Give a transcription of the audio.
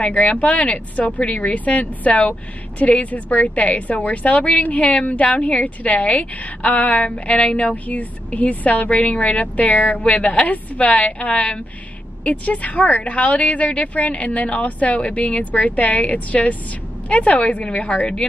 My grandpa, and it's still pretty recent, so today's his birthday, so we're celebrating him down here today, and I know he's celebrating right up there with us, but it's just hard. Holidays are different, and then also it being his birthday, it's always gonna be hard, you